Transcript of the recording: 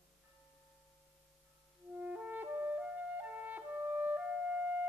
(no speech)